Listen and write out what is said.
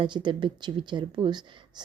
तब्येतीची विचारपूस.